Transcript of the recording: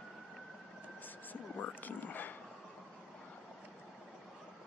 This isn't working.